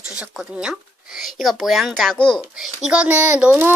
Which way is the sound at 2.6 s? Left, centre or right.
Centre.